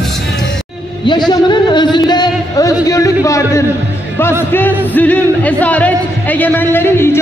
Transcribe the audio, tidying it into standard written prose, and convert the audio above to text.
Yaşamının özünde özgürlük vardır. Baskı, zulüm, esaret, egemenlerin.